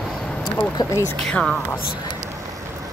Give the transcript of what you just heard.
Have a look at these cars.